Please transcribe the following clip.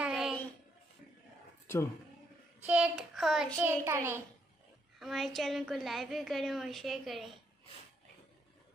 चलो। शेयर करें। हमारे चैनल को लाइक भी करें और शेयर करें।